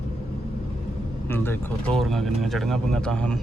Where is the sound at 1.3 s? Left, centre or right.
Centre.